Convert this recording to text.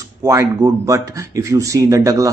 Quite good, but if you see the Douglas